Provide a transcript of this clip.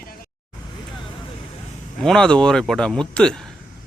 மூணாவது ஓவரை போட்ட முத்து.